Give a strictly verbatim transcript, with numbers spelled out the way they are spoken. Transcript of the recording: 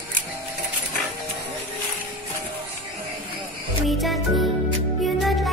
We don't need you not.